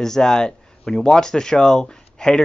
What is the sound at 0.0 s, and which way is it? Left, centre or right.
Speech, centre.